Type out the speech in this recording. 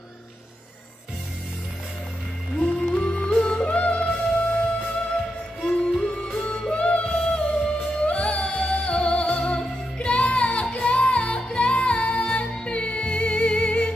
Creo, creo, creo en mí.